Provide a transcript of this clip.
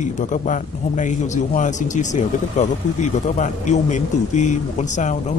Và các bạn, hôm nay Hiệu Diệu Hoa xin chia sẻ với tất cả các quý vị và các bạn yêu mến tử vi một con sao đó.